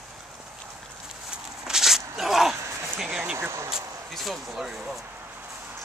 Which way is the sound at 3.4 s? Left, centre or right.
Right.